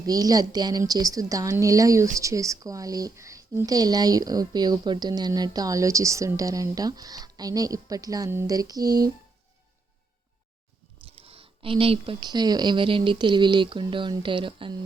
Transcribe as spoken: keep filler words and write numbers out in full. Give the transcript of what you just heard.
వీళ్ళు అధ్యయనం చేస్తూ దాన్ని ఎలా యూస్ చేసుకోవాలి, ఇంకా ఎలా ఉపయోగపడుతుంది అన్నట్టు ఆలోచిస్తుంటారంట. అయినా ఇప్పట్లో అందరికీ అయినా ఇప్పట్లో ఎవరండి తెలివి లేకుండా ఉంటారు?